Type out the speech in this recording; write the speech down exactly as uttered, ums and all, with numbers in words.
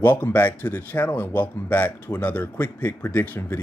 Welcome back to the channel and welcome back to another quick pick prediction video.